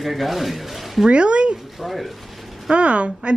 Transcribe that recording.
I got any of that. Really? I never tried it. Oh, I